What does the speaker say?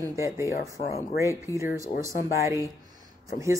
That they are from Greg Peters or somebody from his.